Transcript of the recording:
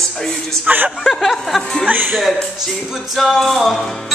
Are you just when you said she puts on?